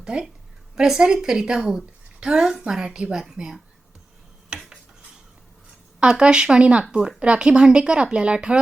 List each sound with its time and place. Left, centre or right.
0.0 s a woman's voice: centre
4.4 s cutlery: centre
6.0 s speech: centre